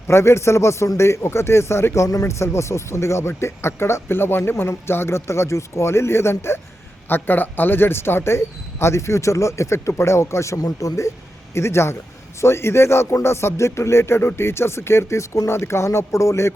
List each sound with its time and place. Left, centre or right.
0.1 s speech: left
7.1 s speech: left
11.5 s speech: left